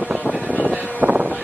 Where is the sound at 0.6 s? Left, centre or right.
Right.